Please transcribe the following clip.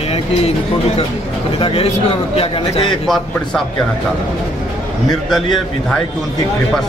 हैं कि इनको भी खरीदा गया, इसमें क्या कहना चाहिए? एक बात बड़ी साफ कहना चाहता हूँ, निर्दलीय विधायक उनकी कृपा।